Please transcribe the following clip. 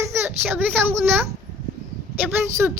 शब्द सांगू ना, ते पण सुच.